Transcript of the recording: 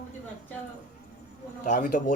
বাচ্চা। তা আমি তো।